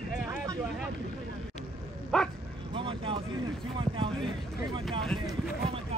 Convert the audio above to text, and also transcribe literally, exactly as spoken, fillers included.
One one thousand, two one thousand, three one thousand, four one thousand.